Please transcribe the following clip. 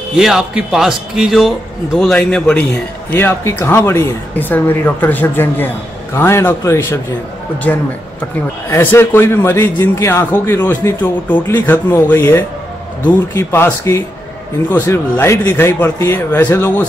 ये आपकी पास की जो दो लाइनें बड़ी हैं, ये आपकी कहाँ बड़ी हैं? सर मेरी डॉक्टर ऋषभ जैन के यहाँ। कहाँ है डॉक्टर ऋषभ जैन? उज्जैन में, पटनी में। ऐसे कोई भी मरीज जिनकी आंखों की रोशनी टोटली खत्म हो गई है, दूर की पास की, जिनको सिर्फ लाइट दिखाई पड़ती है, वैसे लोगों।